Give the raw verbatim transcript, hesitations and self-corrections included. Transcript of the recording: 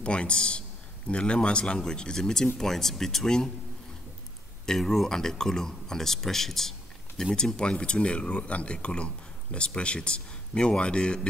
Points in the layman's language is the meeting point between a row and a column on the spreadsheet. The meeting point between a row and a column on the spreadsheet. Meanwhile, the, the